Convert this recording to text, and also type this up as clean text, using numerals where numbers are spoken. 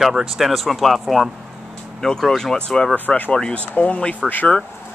Cover, extended swim platform, no corrosion whatsoever, freshwater use only for sure.